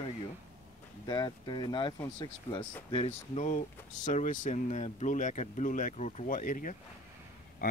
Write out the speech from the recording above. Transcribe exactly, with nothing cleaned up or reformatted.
You that in iPhone six Plus there is no service in uh, Blue Lake at Blue Lake Rotorua area.